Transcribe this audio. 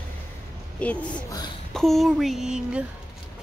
It's pouring.